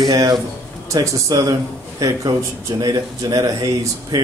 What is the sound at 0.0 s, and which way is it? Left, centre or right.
A man's voice, right.